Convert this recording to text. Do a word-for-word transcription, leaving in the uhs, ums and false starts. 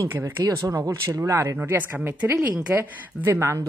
Perché io sono col cellulare, non riesco a mettere i link, ve mando.